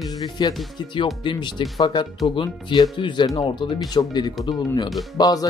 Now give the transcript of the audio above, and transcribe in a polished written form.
Henüz bir fiyat etiketi yok demiştik fakat TOGG'un fiyatı üzerine ortada birçok dedikodu bulunuyordu. Bazı